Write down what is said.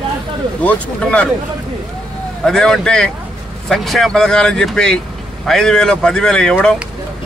దోచుకుంటున్నారు. అదేమంటే సంక్షేమ పథకాలని చెప్పి 5,000 10,000 ఇవ్వడం.